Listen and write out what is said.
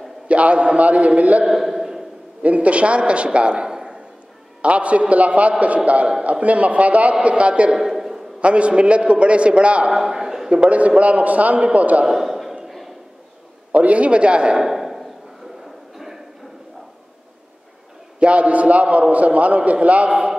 कि आज हमारी ये मिल्लत इंतशार का शिकार है, आपसी इख्तिलाफ़ात का शिकार है। अपने मफादात के खातिर हम इस मिल्लत को बड़े से बड़ा नुकसान भी पहुँचा रहे हैं। और यही वजह है कि आज इस्लाम और मुसलमानों के ख़िलाफ़।